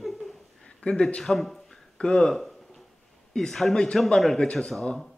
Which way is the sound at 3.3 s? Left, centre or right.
Centre.